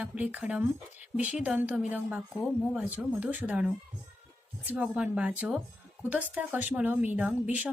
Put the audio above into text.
কুলেক্ষণম বিষিদন্তমিদং বাক্য মো বাচ মধুসূদন। শ্রী ভগবান বাচ কুতস্থা কস্মলমিদং।